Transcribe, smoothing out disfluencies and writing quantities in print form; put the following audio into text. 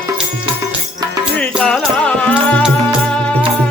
Vittala.